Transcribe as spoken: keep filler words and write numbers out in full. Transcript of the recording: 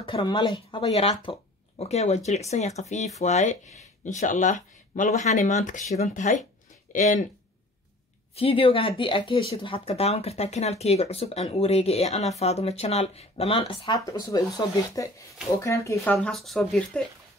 Kara maleh haba yaraato. Okay, waa jilicsan yahay, khafiif waaye. Insha Allah mal waxaanay maanta ka shidan tahay. Videoga haddii aad ka heshid, waxaad ka daawan kartaa kanaalkeyga cusub aan u wareegay ee Anaa Faaduma Channel. Dhammaan asxaabta cusub ee igu soo biirtay oo kanaalkeyga Faaduma Haas kusoo biirtay.